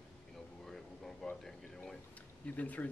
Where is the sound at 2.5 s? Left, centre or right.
Left.